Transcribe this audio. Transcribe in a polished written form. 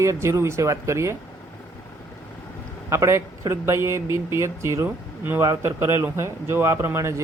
પિયત જીરું વિશે વાત કરીએ. આપણે એક ખેડૂતભાઈએ બિન પિયત જીરુંનું વાવેતર કરેલું છે. જો આ પ્રમાણે.